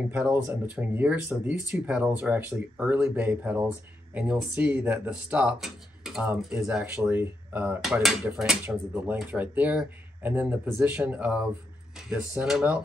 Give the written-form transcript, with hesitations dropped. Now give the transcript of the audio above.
Pedals and between years. So these two pedals are actually early Bey pedals, and you'll see that the stop is actually quite a bit different in terms of the length right there. And then the position of this center mount.